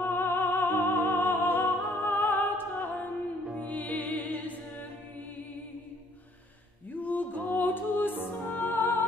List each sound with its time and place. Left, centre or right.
0.0 s music: left
6.9 s music: left